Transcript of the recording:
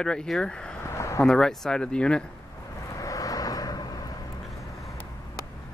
Right here on the right side of the unit.